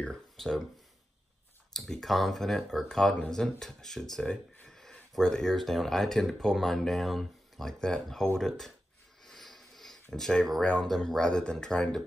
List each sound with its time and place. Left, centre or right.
0.0 s speech: centre
1.7 s speech: centre
9.2 s a sound: centre
10.1 s speech: centre
10.6 s speech: centre